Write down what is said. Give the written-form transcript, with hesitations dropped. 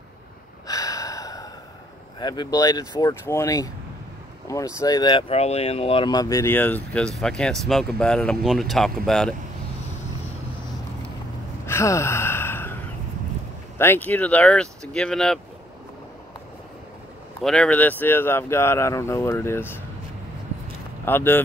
Happy belated 420. I'm going to say that probably in a lot of my videos because if I can't smoke about it, I'm going to talk about it. Thank you to the earth for giving up whatever this is I've got. I don't know what it is. I'll do a